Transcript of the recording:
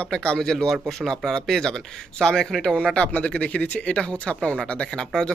আপনার কামিজের lower portion আপনারা পেয়ে যাবেন। সো আমি এখন এটা ওনাটা আপনাদেরকে দেখিয়ে দিচ্ছি। এটা হচ্ছে আপনার ওনাটা। দেখেন আপনারা।